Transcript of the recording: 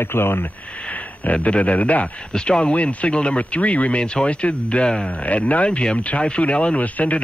Cyclone. The strong wind signal number 3 remains hoisted. At 9 p.m., Typhoon Ellen was centered